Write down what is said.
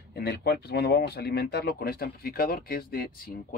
En el cual, pues bueno, vamos a alimentarlo con este amplificador que es de 50.